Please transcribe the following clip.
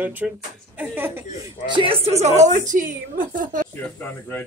Cheers to the whole team. You have done a great